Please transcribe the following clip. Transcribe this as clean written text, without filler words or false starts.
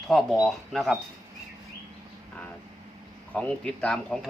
ท่อบอนะครับ ของติดตามของ